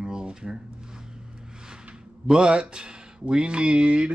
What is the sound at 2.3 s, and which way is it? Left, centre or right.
Speech, right.